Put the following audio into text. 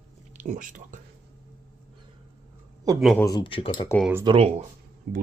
Ось так. Одного зубчика такого здорового.